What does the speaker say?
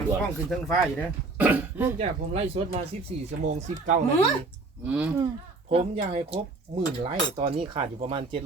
กล้องขึ้นเทิงฟ้าอยู่นะ เนื่องจากผมไลฟ์สดมา 14 ชั่วโมง 19 นาที ผมอยากให้ครบ 10,000 ไลค์ ตอนนี้ขาดอยู่ประมาณ